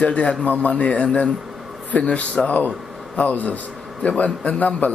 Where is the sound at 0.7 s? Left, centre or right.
Left.